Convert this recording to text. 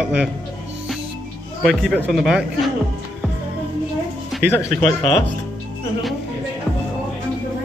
The spiky bits on the back. He's actually quite fast.